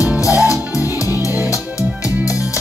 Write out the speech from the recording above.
Get greedy.